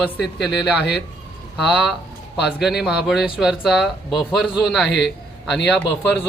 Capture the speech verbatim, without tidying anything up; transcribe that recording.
उपस्थित केलेले आहेत. हा पाचगणी महाबळेश्वरचा बफर झोन आहे आणि या बफर झोन.